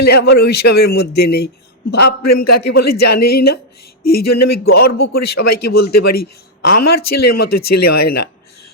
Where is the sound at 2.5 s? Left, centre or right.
Left.